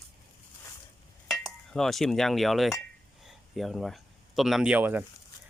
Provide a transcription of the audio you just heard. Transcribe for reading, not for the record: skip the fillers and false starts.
รอชิมอย่างเดียวเลย เดี๋ยวเพิ่นว่าต้มน้ำเดียวว่าซั่น